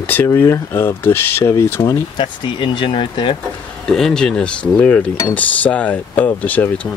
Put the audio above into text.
Interior of the Chevy 20. That's the engine right there. The engine is literally inside of the Chevy 20.